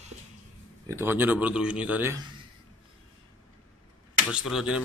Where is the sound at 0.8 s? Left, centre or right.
Centre.